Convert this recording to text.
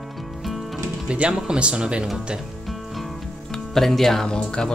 Vediamo come sono venute. Prendiamo un cavo.